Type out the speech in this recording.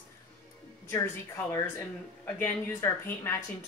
jersey colors, and again used our paint matching